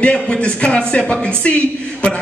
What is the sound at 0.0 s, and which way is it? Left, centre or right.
A man's voice, left.